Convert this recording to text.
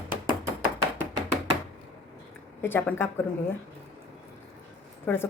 याचे आपण काप करून घेऊया थोडंसं.